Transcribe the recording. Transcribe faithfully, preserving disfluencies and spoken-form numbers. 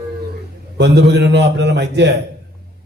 बंधू भगिनींनो, आपल्याला माहिती आहे.